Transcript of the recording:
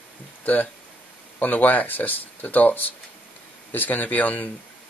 On the y-axis, the dot is going to be on.